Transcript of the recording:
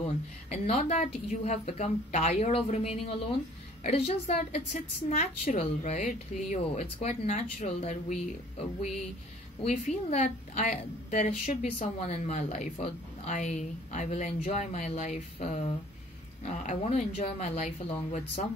And not that you have become tired of remaining alone. It is just that it's natural, right, Leo? It's quite natural that we feel that there should be someone in my life, or I will enjoy my life. I want to enjoy my life along with someone.